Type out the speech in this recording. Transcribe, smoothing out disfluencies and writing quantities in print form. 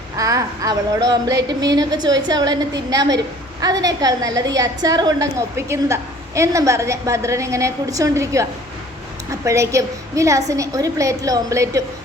ആ, അവളോട് ഓംലേറ്റും മീനൊക്കെ ചോദിച്ചാൽ അവളെന്നെ തിന്നാൻ വരും. അതിനേക്കാൾ നല്ലത് ഈ അച്ചാർ കൊണ്ടങ്ങ് ഒപ്പിക്കുന്നതാ എന്നും പറഞ്ഞ് ഭദ്രൻ ഇങ്ങനെ കുടിച്ചുകൊണ്ടിരിക്കുക. അപ്പോഴേക്കും വിലാസിനി ഒരു പ്ലേറ്റിൽ ഓംലേറ്റും.